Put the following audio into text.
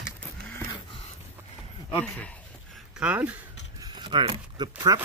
Okay. Con? All right, the prep.